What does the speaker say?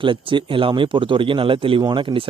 Clutch எல்லாமே பொறுத்த வரைக்கும் நல்ல தெளிவான கண்டிஷன்.